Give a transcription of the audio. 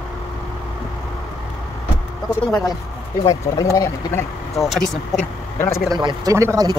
Tapos ito yung wire, kabayan. Ito yung wire. So, tanggalin mo yung wire yan. Clip lang yan. So, tsaka this, okay na. Ganun na kasi yung kabayan. So, yung handle pa kabayan dito.